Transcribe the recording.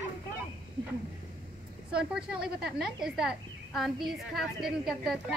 So unfortunately what that meant is that these cats didn't get the kind